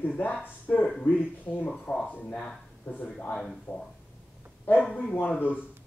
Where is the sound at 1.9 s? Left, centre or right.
Centre.